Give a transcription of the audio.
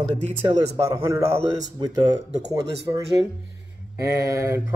The detailer is about $100 with the cordless version, and